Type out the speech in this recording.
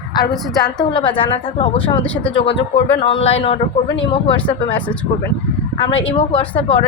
আর কিছু জানতে হলে বা জানার থাকলে অবশ্যই আমাদের সাথে যোগাযোগ করবেন, অনলাইন অর্ডার করবেন, ইমো হোয়াটসঅ্যাপে মেসেজ করবেন। আমরা ইমো হোয়াটসঅ্যাপে অর্ডার।